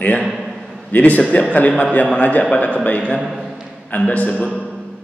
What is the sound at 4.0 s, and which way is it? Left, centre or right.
Speech, left.